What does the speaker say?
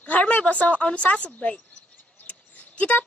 घरमै बसौँ अनुशासित भई। किताब।